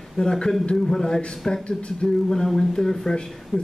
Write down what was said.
That I couldn't do what I expected to do when I went there fresh with.